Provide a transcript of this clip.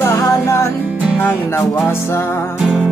Tahanan ang nawasa.